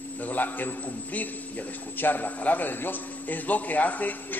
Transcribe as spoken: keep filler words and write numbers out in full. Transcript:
Luego la, el cumplir y el escuchar la palabra de Dios es lo que hace.